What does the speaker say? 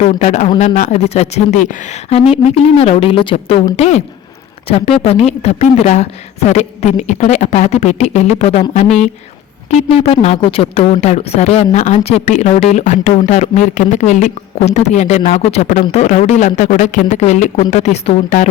ఉంటాడు. అవునన్నా అది చచ్చింది అని మిగిలిన రౌడీలు చెప్తూ ఉంటే, చంపే పని తప్పిందిరా, సరే దీన్ని ఇక్కడే పాతి పెట్టి వెళ్ళిపోదాం అని కిడ్నాపర్ నాకు చెప్తూ ఉంటాడు. సరే అన్న అని చెప్పి రౌడీలు అంటూ ఉంటారు. మీరు కిందకి వెళ్ళి గుంత తీయండి నాకు చెప్పడంతో రౌడీలంతా కూడా కిందకి వెళ్ళి గుంత తీస్తూ ఉంటారు.